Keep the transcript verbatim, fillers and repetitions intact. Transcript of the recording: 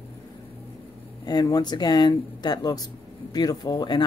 And once again, that looks beautiful. And